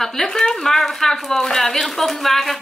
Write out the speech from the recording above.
Gaat lukken, maar we gaan gewoon weer een poging wagen.